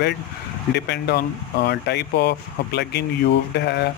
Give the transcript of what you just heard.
Depend on type of plugin used.